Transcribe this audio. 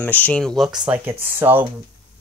The machine looks like it's so